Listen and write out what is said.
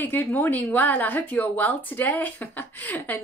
Good morning. Well, I hope you are well today. And